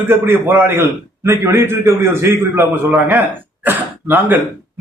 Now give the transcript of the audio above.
இருக்கக்கூடிய போராளிகள் இன்னைக்கு வெளியிட்டிருக்கக்கூடிய ஒரு செய்தி குறிப்பில் அவங்க சொல்றாங்க, நாங்கள்